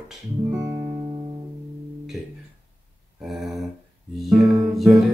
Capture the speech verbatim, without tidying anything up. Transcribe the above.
Okay. Uh, yeah, yeah.